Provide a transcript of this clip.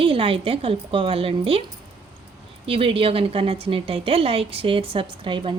ఇలా అయితే కలుపుకోవాలండి. ఈ వీడియో కనుక నచ్చినట్టయితే like, share, subscribe అండి.